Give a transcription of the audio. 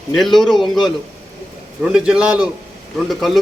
నెల్లూరు, ఒంగోలు రెండు జిల్లాలు రెండు కళ్ళు.